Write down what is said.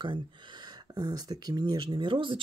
ткань с такими нежными розочками.